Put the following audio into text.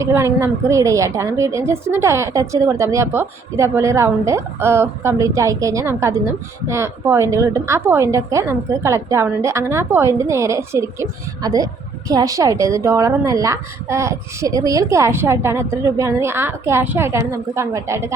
വേണമെങ്കിൽ നമുക്ക് റീഡ് ചെയ്യാം കേട്ടോ. അങ്ങനെ റീഡ് ജസ്റ്റ് ഒന്ന് ടച്ച് ചെയ്ത് കൊടുത്താൽ മതി. അപ്പോൾ ഇതേപോലെ റൗണ്ട് കംപ്ലീറ്റ് ആയിക്കഴിഞ്ഞാൽ നമുക്ക് അതിൽ നിന്നും പോയിന്റുകൾ കിട്ടും. ആ പോയിന്റൊക്കെ നമുക്ക് കളക്ട് ആവുന്നുണ്ട്. അങ്ങനെ ആ പോയിന്റ് നേരെ ശരിക്കും അത് ക്യാഷായിട്ട്, ഇത് ഡോളറെന്നല്ല, റിയൽ ക്യാഷായിട്ടാണ്, എത്ര രൂപയാണെന്ന് ആ ക്യാഷായിട്ടാണ് നമുക്ക് കൺവേർട്ടായിട്ട്.